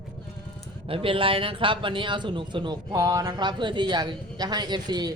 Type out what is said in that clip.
ไม่เป็นไรนะครับ วันนี้เอาสนุกสนุกพอนะครับ เพื่อที่อยากจะให้ FC